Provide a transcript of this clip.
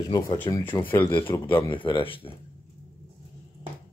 Deci nu facem niciun fel de truc, Doamne ferește.